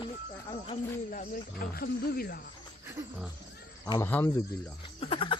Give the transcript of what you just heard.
Alhamdulillah, alhamdulillah. Alhamdulillah.